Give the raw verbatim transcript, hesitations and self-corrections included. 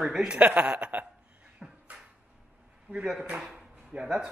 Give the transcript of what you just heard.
Vision. We're gonna be like a patient. Yeah, that's.